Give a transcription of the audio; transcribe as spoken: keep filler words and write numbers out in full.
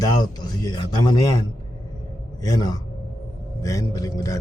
Out. O sige, ah, tama na yan. Yan o. Then, balik mo.